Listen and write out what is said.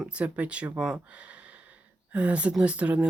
Це печиво з одної сторони.